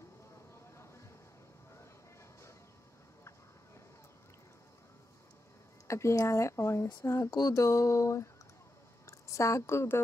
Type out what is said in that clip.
အပြင်ကလည်းအော်ရင်စာကုသိုလ်စာကုသိုလ်။